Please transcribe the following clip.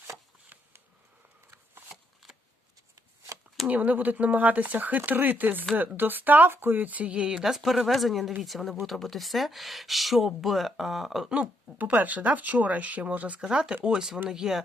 Ні, вони будуть намагатися хитрити з доставкою цією, да, з перевезенням. Дивіться, вони будуть робити все, щоб, ну, по-перше, да, вчора ще можна сказати, ось воно є.